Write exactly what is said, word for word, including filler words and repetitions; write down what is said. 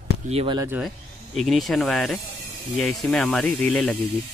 ये वाला जो है इग्निशन वायर है, ये इसी में हमारी रिले लगेगी।